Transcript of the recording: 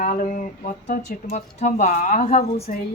మొత్తం చెట్టు మొత్తం బాగా పూసాయి.